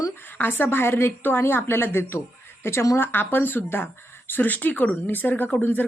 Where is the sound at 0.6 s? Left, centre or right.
Left.